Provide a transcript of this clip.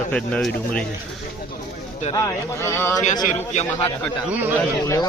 સફેદ નવી ડુંગળી છે. 86 રૂપિયામાં હાથ કટા.